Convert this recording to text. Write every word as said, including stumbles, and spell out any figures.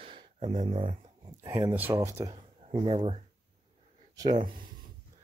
And then uh, hand this off to whomever. So.